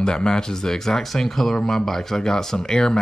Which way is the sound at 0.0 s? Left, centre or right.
Left.